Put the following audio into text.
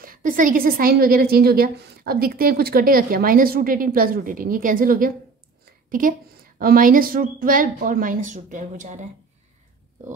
तो इस तरीके से साइन वगैरह चेंज हो गया। अब देखते हैं कुछ कटेगा क्या, -√18 प्लस √18 ये कैंसिल हो गया, ठीक है, -√12 और -√12 हो जा रहा है। तो।